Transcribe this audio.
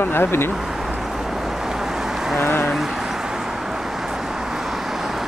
Avenue, and.